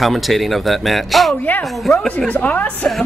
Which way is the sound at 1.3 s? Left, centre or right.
Left.